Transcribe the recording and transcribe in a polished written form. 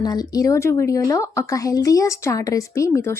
ఈరోజు వీడియోలో ఒక healthiest chat recipe మీతో